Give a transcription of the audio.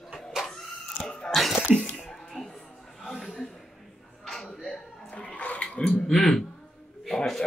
I like that.